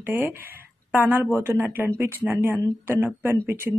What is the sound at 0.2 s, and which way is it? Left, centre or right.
A woman's voice, right.